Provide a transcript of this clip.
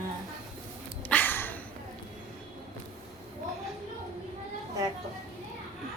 দেখো।